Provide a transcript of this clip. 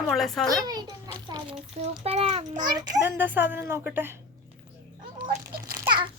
മോളെ സാധനം? സൂപ്പറാ. ഇതെന്താ സാധനം നോക്കട്ടെ.